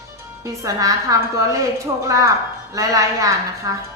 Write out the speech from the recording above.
ปริศนาธรรมตัวเลขโชคลาภหลายๆอย่างนะคะ